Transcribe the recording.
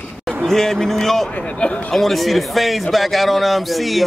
You hear me, New York? I want to see the Fames back out on MCs.